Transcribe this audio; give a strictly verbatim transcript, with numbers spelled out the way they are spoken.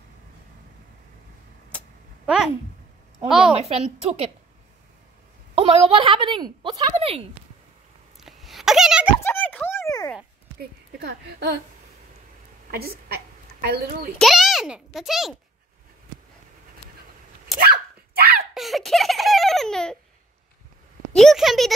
What? Oh, oh, yeah, my friend took it. Oh my god, what's happening? What's happening? Okay, now go to my car. Okay, the car. Uh, I just, I, I literally. Get in! The tank! No! No! Get in! You can be the